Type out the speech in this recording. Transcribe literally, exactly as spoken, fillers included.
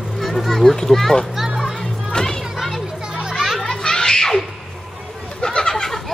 왜 이렇게 높아?